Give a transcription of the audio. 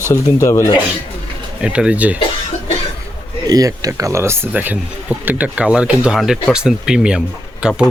কিন্তু অ্যাভেলেবেল। এটার এই যে এই একটা কালার আছে দেখেন, প্রত্যেকটা কালার কিন্তু 100% প্রিমিয়াম কাপড়।